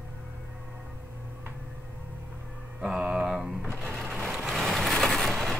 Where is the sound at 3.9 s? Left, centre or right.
Centre.